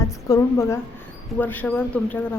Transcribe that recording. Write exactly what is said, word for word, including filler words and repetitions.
आज करून बघा, वर्षभर तुमच्या घरामध्ये.